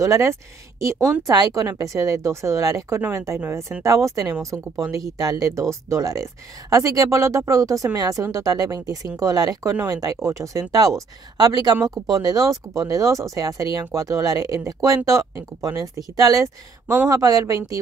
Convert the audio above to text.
Dólares y un Tide con el precio de $12 con 99 centavos. Tenemos un cupón digital de $2. Así que por los dos productos se me hace un total de $25 con 98 centavos. Aplicamos cupón de 2, cupón de 2, o sea, serían $4 en descuento en cupones digitales. Vamos a pagar 21.